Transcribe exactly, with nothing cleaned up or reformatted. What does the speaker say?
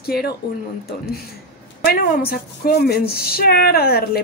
Quiero un montón. Bueno, vamos a comenzar a darle.